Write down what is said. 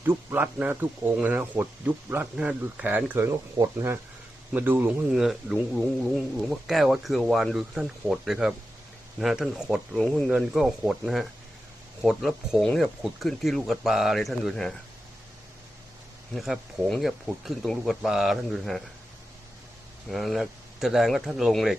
ยุบรัดนะ ทุกองค์นะหดยุบรัดนะดูแขนเขินก็หดนะฮะ มาดูหลวงพ่อเงือหลวงพ่อแก้ววัดเครือวานดูท่านหดเลยครับ นะฮะท่านหดหลวงพ่อเงินก็หดนะฮะ หดแล้วผงเนี่ยผุดขึ้นที่ลูกตาเลยท่านดูนะฮะ นะครับผงเนี่ยผุดขึ้นตรงลูกตาท่านดูนะฮะ นะแสดงว่าท่านลงเหล็ก